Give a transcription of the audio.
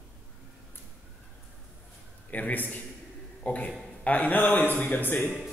A risk. Okay. In other ways, we can say.